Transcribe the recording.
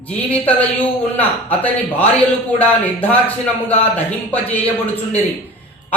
జీవితలయు ఉన్న అతని భార్యలు కూడా నిర్దాక్షిణముగా దహింపజేయబడుచుండిరి.